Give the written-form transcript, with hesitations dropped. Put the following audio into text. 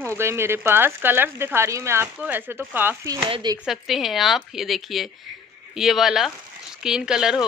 हो गए मेरे पास। कलर्स दिखा रही हूँ मैं आपको, वैसे तो काफ़ी है, देख सकते हैं आप। ये देखिए, ये वाला स्किन कलर हो।